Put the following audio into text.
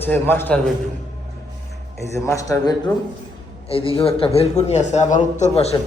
Master bedroom, এই যে master bedroom, এইদিকেও একটা বেলকনি আছে, আবার উত্তর পাশে।